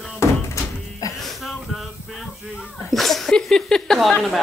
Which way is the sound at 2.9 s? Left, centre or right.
Centre.